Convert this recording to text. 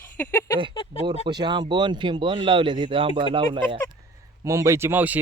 बोरपशी आंबन फिंबन लावले तिथं, आंबा लावला या मुंबईची मावशी.